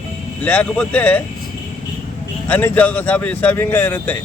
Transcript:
లేకపోతే అన్ని సవ్యంగా జరుగుతాయి.